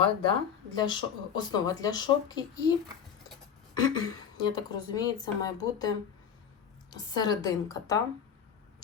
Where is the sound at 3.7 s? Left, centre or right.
Centre.